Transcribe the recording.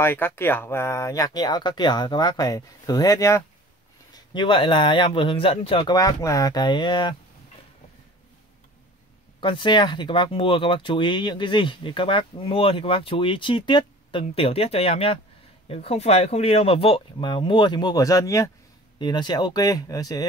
Các kiểu và nhạc nhẽo các kiểu các bác phải thử hết nhá. Như vậy là em vừa hướng dẫn cho các bác là cái con xe thì các bác mua các bác chú ý những cái gì, thì các bác mua thì các bác chú ý chi tiết từng tiểu tiết cho em nhá. Không phải không đi đâu mà vội, mà mua thì mua của dân nhé, thì nó sẽ ok, nó sẽ.